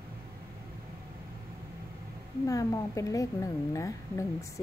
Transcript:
มามองเป็นเลข1นะ14